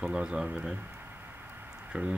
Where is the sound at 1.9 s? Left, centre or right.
Right.